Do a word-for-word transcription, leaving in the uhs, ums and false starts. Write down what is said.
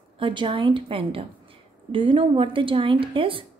A giant panda. Do you know what the giant is?